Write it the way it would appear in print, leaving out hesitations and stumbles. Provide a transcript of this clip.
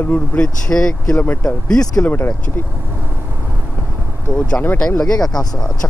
Root bridge 6 kilometre, 20 kilometre actually, तो जाने में टाइम लगेगा खासा, अच्छा।